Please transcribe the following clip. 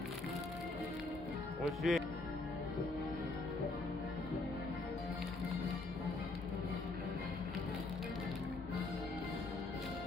美味しい。